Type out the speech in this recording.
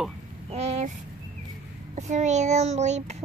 Sweet.